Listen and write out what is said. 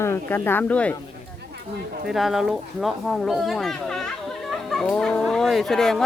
กันน้ำด้วย เวลาเราเลาะห้องเลาะห้วย โอ้ย แสดงว่า